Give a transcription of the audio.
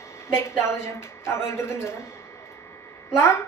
Bekle, alacağım. Tamam, öldürdüm zaten. Lan.